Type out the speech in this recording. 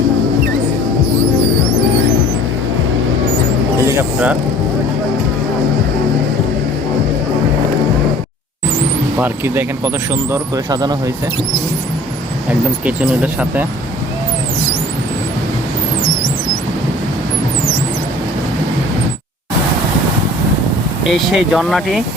Helicopter. পার্কটি দেখেন কত সুন্দর করে সাজানো হয়েছে, একদম কেচুনুদের সাথে। এই সেই ঝর্ণাটি।